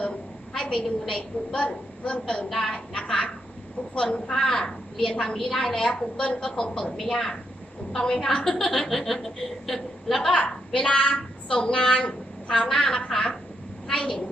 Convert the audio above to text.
มให้ไปดูใน Google เพิ่มเติมได้นะคะ ทุกคนถ้าเรียนทางนี้ได้แล้ว Google ก็คงเปิดไม่ยาก ถูกต้องไหมคะ แล้วก็เวลาส่งงานคราวหน้านะคะ ให้เห็น